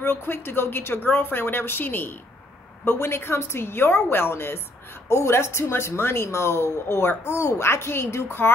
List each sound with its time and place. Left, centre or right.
0.0 s a woman's voice: left